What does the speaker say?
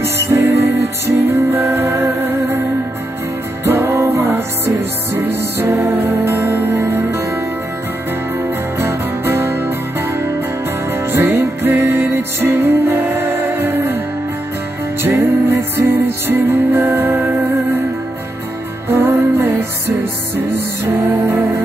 Düşlerin içinden doğmak sessizce. Renklerin içinde, cennetin içinde ölmek sessizce.